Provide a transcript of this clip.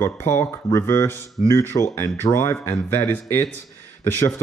Got park, reverse, neutral, and drive, and that is it. The shifter